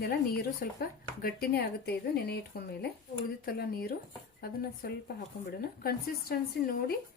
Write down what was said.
ಎಲ್ಲ ನೀರು ಸ್ವಲ್ಪ ಗಟ್ಟಿನೇ ಆಗುತ್ತೆ ಇದು ನೆನೆ ಇಟ್ಕೊಂಡ್ಮೇಲೆ. ಉಳಿದಿತ್ತಲ್ಲ ನೀರು, ಅದನ್ನು ಸ್ವಲ್ಪ ಹಾಕೊಂಡ್ಬಿಡೋಣ. ಕನ್ಸಿಸ್ಟೆನ್ಸಿ ನೋಡಿ.